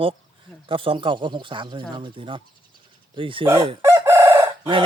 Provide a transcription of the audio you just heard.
6กับ29กับ63เท่านี้เนาะแม่ตุ้ยเนาะ ตุ้ยซื้อเลย ใน